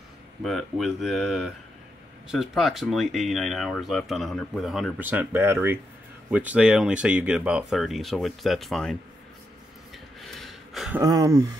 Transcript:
But with the, it says approximately 89 hours left on 100 with 100% battery, which they only say you get about 30, so that's fine.